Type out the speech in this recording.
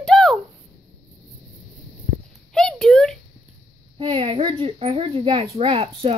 Doe. Hey, dude. Hey, I heard you guys rap, so.